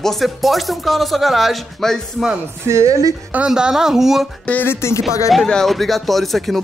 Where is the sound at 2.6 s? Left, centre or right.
Right.